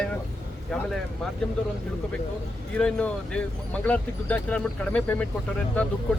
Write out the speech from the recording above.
ಆಮೇಲೆ ಮಾಧ್ಯಮದವ್ರು ಒಂದು ತಿಳ್ಕೊಬೇಕು, ಹೀರೋಯಿನ್ ಮಂಗಳಾರತಿಗೆ ದುಡ್ಡು ಹಾಕಿಲ್ಲ ಅಂದ್ಬಿಟ್ಟು ಕಡಿಮೆ ಪೇಮೆಂಟ್ ಕೊಟ್ಟವ್ರೆ ಅಂತ ದುಡ್ಡು.